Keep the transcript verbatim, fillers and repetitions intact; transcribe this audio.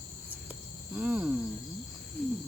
อืม